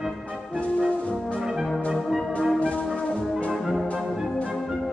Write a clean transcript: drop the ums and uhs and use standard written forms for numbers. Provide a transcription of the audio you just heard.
(no speech)